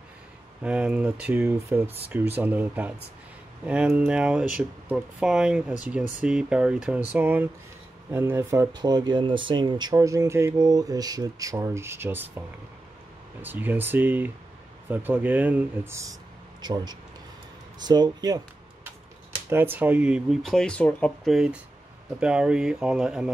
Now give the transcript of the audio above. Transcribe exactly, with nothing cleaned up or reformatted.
and the two Phillips screws under the pads. And now it should work fine. As you can see, battery turns on, and if I plug in the same charging cable, it should charge just fine. As you can see, if I plug it in, it's charging. So yeah, that's how you replace or upgrade a battery on an M